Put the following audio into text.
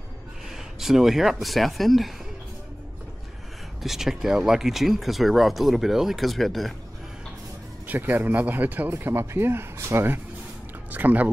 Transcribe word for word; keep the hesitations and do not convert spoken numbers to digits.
So now we're here up the south end. Just checked our luggage in because we arrived a little bit early because we had to check out of another hotel to come up here. So let's come and have a